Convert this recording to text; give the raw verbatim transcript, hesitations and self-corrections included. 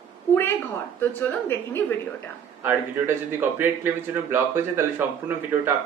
কুড়ে ঘর। তো চলুন দেখে নি ভিডিওটা। আর ভিডিওটা যদি কপিরাইট ক্লেমের জন্য ব্লক হয়ে যায় তাহলে সম্পূর্ণ ভিডিওটা।